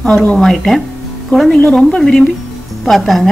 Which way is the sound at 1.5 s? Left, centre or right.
Centre.